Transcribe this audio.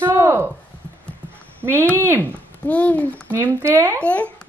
মিম। মিম। মিমতে।